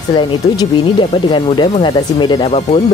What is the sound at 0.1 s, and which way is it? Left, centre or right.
Speech, centre.